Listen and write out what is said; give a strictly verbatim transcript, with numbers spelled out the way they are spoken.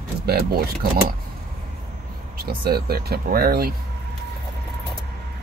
This bad boy should come on. I'm just gonna set it there temporarily.